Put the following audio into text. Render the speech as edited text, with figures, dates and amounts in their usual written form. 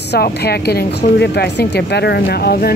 Salt packet included, but I think they're better in the oven.